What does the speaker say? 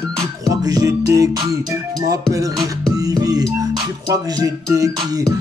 Tu crois que j'étais qui? Je m'appelle Rire TV. Tu crois que j'étais qui?